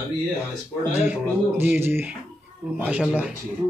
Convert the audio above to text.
जी जी जी माशाल्लाह।